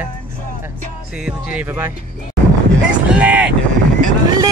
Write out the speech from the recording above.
See you in Geneva, bye. It's lit!